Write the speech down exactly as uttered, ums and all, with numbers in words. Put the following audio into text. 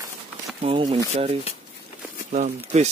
Mau mencari lampis.